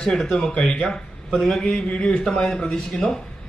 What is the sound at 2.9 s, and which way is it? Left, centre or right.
Speech, centre.